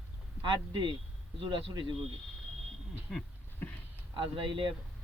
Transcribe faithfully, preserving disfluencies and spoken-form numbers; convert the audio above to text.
হাড্ডি জোড়া ছুটে যাব। আজরাইলের।